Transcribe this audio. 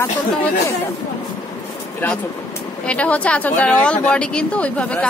আঁচলটা হচ্ছে এটা হচ্ছে আঁচলটা, অল বডি কিন্তু ওইভাবে।